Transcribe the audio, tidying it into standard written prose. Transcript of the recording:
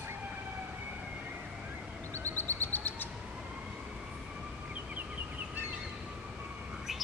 (no speech)